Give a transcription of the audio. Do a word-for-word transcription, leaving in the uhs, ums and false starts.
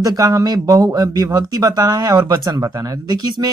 का हमें बहु विभक्ति बताना है और वचन बताना है। तो देखिए इसमें।